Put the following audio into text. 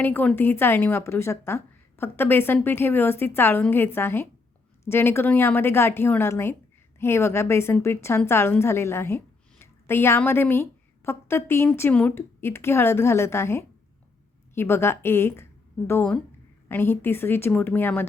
आणि कोणतीही चाळणी वापरू शकता. फक्त बेसन पीठ हे व्यवस्थित चाळून घ्यायचं आहे, जेणेकरून यामध्ये गाठी होणार नाहीत. हे बघा, बेसन पीठ छान चाळून झालेलं आहे. तर यामध्ये मी फक्त 3 चिमूट इतकी हळद घालत आहे. ही बघा, 1, 2 आणि ही तिसरी चिमूट मी यामध्ये.